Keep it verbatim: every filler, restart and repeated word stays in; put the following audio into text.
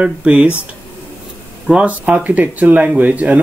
Based cross-architectural language and.